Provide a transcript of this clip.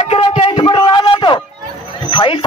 రాలేదు.